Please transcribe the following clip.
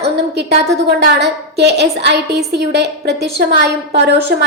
ഒന്നും കിട്ടാത്തതുകൊണ്ടാണ് KSIDCയുടെ പ്രത്യക്ഷമായും പരോക്ഷമായും.